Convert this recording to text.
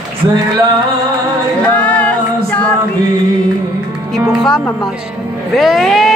זה לילה סתווי. היא בוכה ממש.